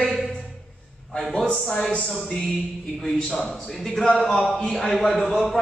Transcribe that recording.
Ay both sides of the equation. So integral of EIY double prime.